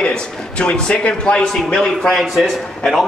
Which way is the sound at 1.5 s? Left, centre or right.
Centre.